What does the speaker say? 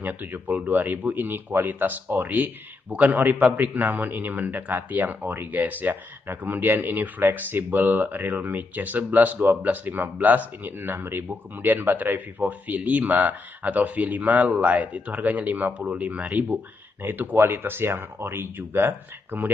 72.000. Ini kualitas ori, bukan ori pabrik, namun ini mendekati yang ori guys ya. Nah, kemudian ini fleksibel Realme C11 12 15 ini 6.000. Kemudian baterai Vivo V5 atau V5 Lite itu harganya 55.000. Nah, itu kualitas yang ori juga. Kemudian